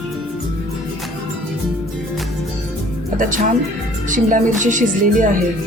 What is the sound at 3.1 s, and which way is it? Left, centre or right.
Speech, right.